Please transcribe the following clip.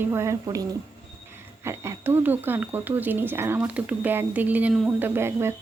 ভয় আর করিনি। আর এত দোকান, কত জিনিস, আর আমার তো একটু ব্যাগ দেখলে যেন মনটা ব্যাগ ব্যাগ।